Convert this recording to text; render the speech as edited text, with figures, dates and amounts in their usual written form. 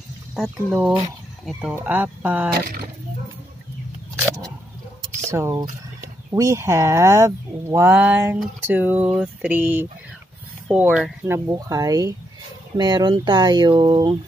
Tatlo. Ito, apat. So, we have 1, 2, 3, 4 na buhay. Meron tayong